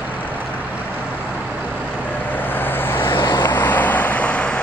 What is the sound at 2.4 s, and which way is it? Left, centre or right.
Vehicle, left.